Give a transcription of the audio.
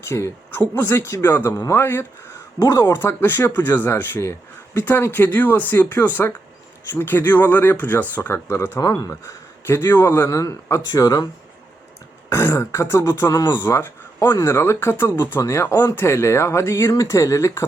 Ki? Çok mu zeki bir adamım? Hayır. Burada ortaklaşa yapacağız her şeyi. Bir tane kedi yuvası yapıyorsak, şimdi kedi yuvaları yapacağız sokaklara, tamam mı? Kedi yuvalarının atıyorum katıl butonumuz var. 10 liralık katıl butonu ya, 10 TL'ye, hadi 20 TL'lik.